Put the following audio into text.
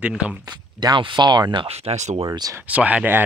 Didn't come down far enough. That's the words. So I had to add